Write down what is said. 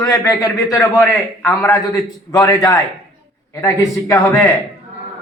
ব্যাগের ভিতরে ভরে আমরা যদি ঘরে যাই, এটা কি শিক্ষা হবে?